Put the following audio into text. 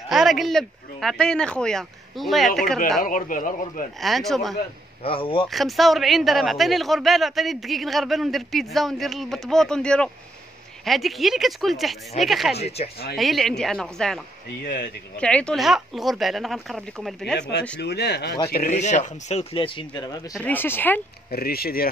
ارا قلب، عطينا خويا الله يعطيك الرضا. الغربال الغربال. ها أنتم. ها هو. 45 درهم. عطيني الغربال وعطيني الدقيق نغربل وندير بيتزا وندير البطبوط ونديرو. هذيك هي اللي كتكون تحت ياك خالد؟ هي اللي عندي أنا غزاله. هي هذيك الغربال. كيعيطوا لها الغربال. أنا غنقرب لكم البنات. بغات لولا. بغات الريشة. 35 درهم باش. الريشة شحال؟ الريشة ديال.